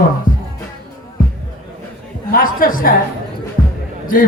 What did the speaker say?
Master sir. Ji.